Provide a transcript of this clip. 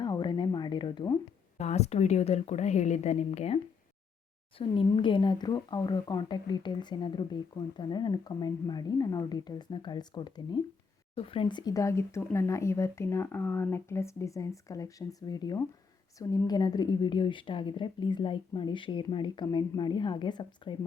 ಅವರೇ ಮಾಡಿರೋದು. ಲಾಸ್ಟ್ ವಿಡಿಯೋದಲ್ಲಿ ಕೂಡ ಹೇಳಿದ್ದೆ ನಿಮಗೆ. ಸೊ ನಿಮಗೇನಾದರೂ ಅವರ ಕಾಂಟ್ಯಾಕ್ಟ್ ಡೀಟೇಲ್ಸ್ ಏನಾದರೂ ಬೇಕು ಅಂತಂದರೆ ನನಗೆ ಕಮೆಂಟ್ ಮಾಡಿ, ನಾನು ಅವ್ರ ಡೀಟೇಲ್ಸ್ನ ಕಳಿಸ್ಕೊಡ್ತೀನಿ. ಸೊ ಫ್ರೆಂಡ್ಸ್, ಇದಾಗಿತ್ತು ನನ್ನ ಇವತ್ತಿನ necklace designs collections video. So ನಿಮಗೇನಾದರೂ ಈ ವಿಡಿಯೋ ಇಷ್ಟ ಆಗಿದರೆ ಪ್ಲೀಸ್ ಲೈಕ್ ಮಾಡಿ, ಶೇರ್ ಮಾಡಿ, ಕಮೆಂಟ್ ಮಾಡಿ, ಹಾಗೆ ಸಬ್ಸ್ಕ್ರೈಬ್.